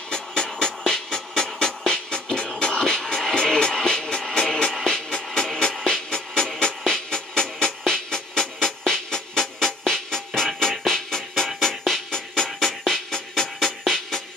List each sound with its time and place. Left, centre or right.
0.1 s music: centre